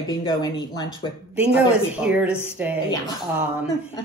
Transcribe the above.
Bingo and eat lunch with Bingo is here to stay. Yeah.